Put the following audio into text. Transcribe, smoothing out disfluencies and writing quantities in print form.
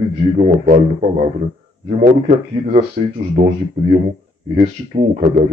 Lhe diga uma válida palavra, de modo que Aquiles aceite os dons de Príamo e restitua o cadáver.